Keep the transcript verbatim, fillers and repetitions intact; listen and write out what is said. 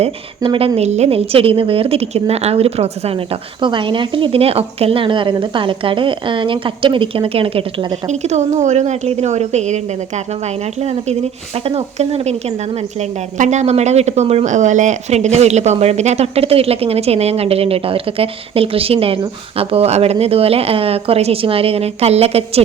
നമ്മുടെ നെല്ല് നെൽച്ചെടിയിൽ നിന്ന് വേർതിരിക്കുന്ന ആ ഒരു പ്രോസസ്സാണ് കേട്ടോ. അപ്പോൾ വയനാട്ടിൽ ഇതിനെ ഒക്കൽ എന്നാണ് പറയുന്നത്. പാലക്കാട് ആ, ഞാൻ കറ്റ മെതിക്കുക എന്നൊക്കെയാണ് കേട്ടിട്ടുള്ളത് കേട്ടോ. എനിക്ക് തോന്നുന്നു ഓരോ നാട്ടിലും ഇതിന് ഓരോ പേരുണ്ടെന്ന്. കാരണം വയനാട്ടിൽ വന്നപ്പോൾ ഇതിന് പെട്ടെന്ന് ഒക്കൽ എന്ന് പറഞ്ഞപ്പോൾ എനിക്ക് എന്താണെന്ന് മനസ്സിലായിട്ടുണ്ടായിരുന്നു. പണ്ട് അമ്മമ്മയുടെ വീട്ടിൽ പോകുമ്പോഴും അതുപോലെ ഫ്രണ്ടിന്റെ വീട്ടിൽ പോകുമ്പോഴും പിന്നെ തൊട്ടടുത്ത വീട്ടിലൊക്കെ ഇങ്ങനെ ചെയ്യുന്നത് ഞാൻ കണ്ടിട്ടുണ്ട് കേട്ടോ. അവർക്കൊക്കെ നെൽകൃഷി ഉണ്ടായിരുന്നു. അപ്പോൾ അവിടെ നിന്ന് ഇതുപോലെ ആ, കുറേ ചേച്ചിമാർ ഇങ്ങനെ കല്ലൊക്കെ.